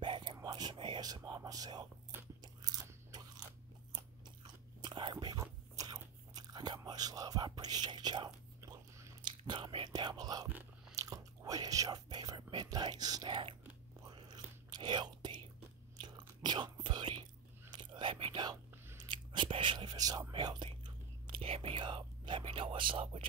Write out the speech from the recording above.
Back and watch some ASMR myself. Alright, people. I got much love. I appreciate y'all. Comment down below. What is your favorite midnight snack? Healthy. Junk foodie. Let me know. Especially if it's something healthy. Hit me up. Let me know what's up with you.